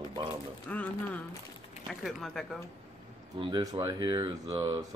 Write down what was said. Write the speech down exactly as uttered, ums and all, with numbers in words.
Bomb though. Mm-hmm. I couldn't let that go. And this right here is uh,